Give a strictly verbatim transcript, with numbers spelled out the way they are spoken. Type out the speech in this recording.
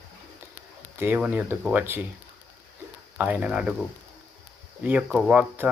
దేవుని యొద్దకు వచ్చి ఆయనను అడుగు. ఈ యొక్క వాగ్దానం.